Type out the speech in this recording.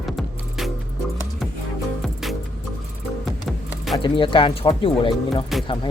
อาจจะมีอาการช็อตอยู่อะไรอย่างนี้เนาะเลยทำให้